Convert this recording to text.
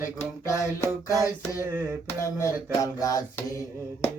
ঘুমটায় লুকাইছে প্রেমের তাল গাছে।